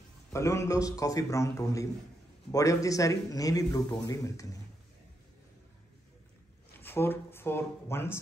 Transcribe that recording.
Balloon blouse coffee brown டோன்லேயும் body of the saree navy blue டோன்லேயும் இருக்குங்க. 4417.